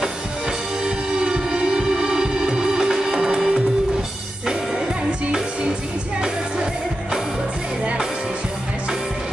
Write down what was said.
这代志是真正多，讲无这人是上爱实际。